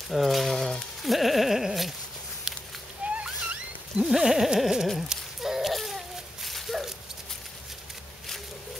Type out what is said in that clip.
Meh. Meh.